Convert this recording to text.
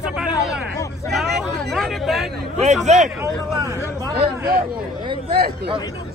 Somebody on the line. No, run it back. Exactly. Exactly.